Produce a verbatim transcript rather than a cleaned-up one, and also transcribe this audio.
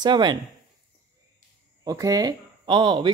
Seven. Okay. Oh, we.